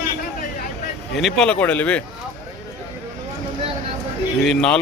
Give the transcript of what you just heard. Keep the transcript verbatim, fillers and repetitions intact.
ఎన్ని పళ్ళ కోడలు ఇవి? ఇది నాలుగు.